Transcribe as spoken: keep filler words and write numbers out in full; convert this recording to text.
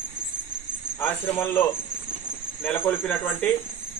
ఆశ్రమంలో నెలకొల్పినటువంటి.